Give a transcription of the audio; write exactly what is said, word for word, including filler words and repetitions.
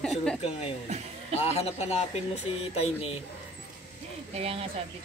Sunod ka ngayon. Hahanap-hanapin mo si Tiny. Kaya nga sabi.